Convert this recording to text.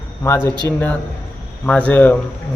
माझं चिन्ह, माझं.